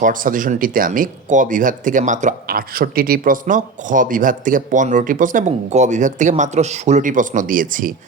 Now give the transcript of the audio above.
Short সাজেশনটিতে আমি ক বিভাগ থেকে মাত্র 68টি প্রশ্ন, খ বিভাগ থেকে 15টি প্রশ্ন এবং গ বিভাগ থেকে মাত্র 16টি প্রশ্ন দিয়েছি।